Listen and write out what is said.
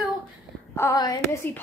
And Missy.